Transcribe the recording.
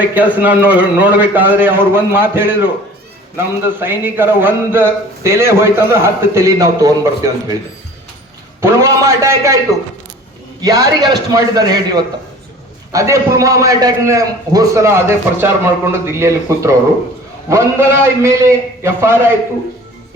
ಕೆಲಸ ನಾನು ನೋಡ್ಬೇಕಾದ್ರೆ ಅವ್ರು ಒಂದ್ ಮಾತು ಹೇಳಿದ್ರು, ನಮ್ದು ಸೈನಿಕರ ಒಂದ್ ತಲೆ ಹೋಯ್ತಂದ್ರೆ 10 ತಲೆ ನಾವು ತಗೊಂಡ್ ಬರ್ತೇವೆ ಅಂತ ಹೇಳಿದ್ರು. ಪುಲ್ವಾಮಾ ಅಟ್ಯಾಕ್ ಆಯ್ತು, ಯಾರಿಗೆ ಅರೆಸ್ಟ್ ಮಾಡಿದ್ದಾರೆ ಹೇಳಿ ಇವತ್ತು? ಅದೇ ಪುಲ್ವಾಮಾ ಅಟ್ಯಾಕ್ ಹೋದ್ಸಲ ಅದೇ ಪ್ರಚಾರ ಮಾಡ್ಕೊಂಡು ದಿಲ್ಲಿಯಲ್ಲಿ ಕೂತ್ರವರು. ಒಂದರ ಮೇಲೆ FIR ಆಯ್ತು.